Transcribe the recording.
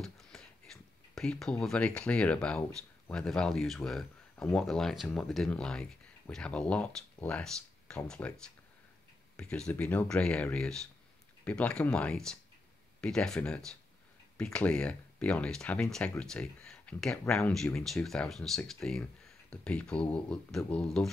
If people were very clear about where their values were and what they liked and what they didn't like, we'd have a lot less conflict because there'd be no grey areas. Be black and white, be definite, be clear, be honest, have integrity, and get round you in 2016 the people that will love.